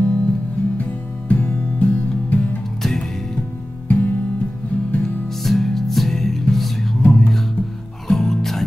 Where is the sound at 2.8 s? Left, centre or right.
Centre.